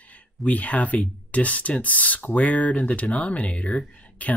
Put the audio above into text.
We have a distance squared in the denominator.